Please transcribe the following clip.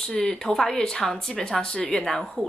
是头发越长，基本上是越难护。